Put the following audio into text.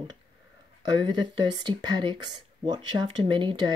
Over the thirsty paddocks, watch after many days.